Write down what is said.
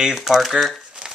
Dave Parker.